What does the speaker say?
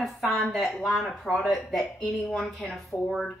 Find that line of product that anyone can afford.